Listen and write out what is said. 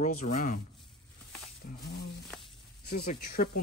Rolls around. This is like triple.